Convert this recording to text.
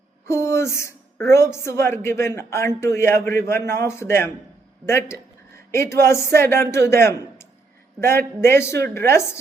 Whose robes were given unto every one of them, that it was said unto them that they should rest.